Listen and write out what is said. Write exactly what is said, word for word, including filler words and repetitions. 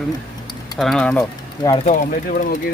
സ്ഥലങ്ങളാണോ? അടുത്ത ഓംലേറ്റ് ഇവിടെ നോക്കി.